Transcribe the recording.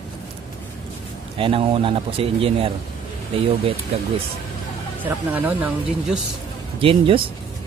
Ayan, nanguna na po si Engineer Leobet Gaguis. Sarap ng ano, ng gin juice. Gin juice?